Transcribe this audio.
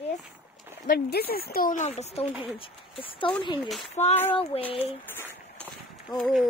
But this is still not the Stonehenge. The Stonehenge is far away. Oh.